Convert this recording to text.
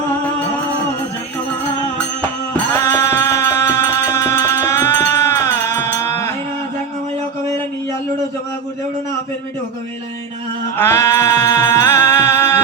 జంగమా. ఆయన జంగమయ్య, ఒకవేళ నీ అల్లుడు జమగురుదేవుడు నా పేరు ఒకవేళ అయినా.